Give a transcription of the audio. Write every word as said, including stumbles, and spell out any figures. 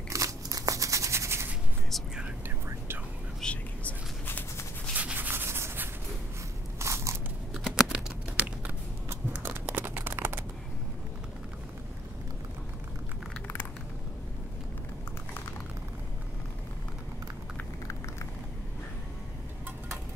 Okay, so we got a different tone of shaking sound.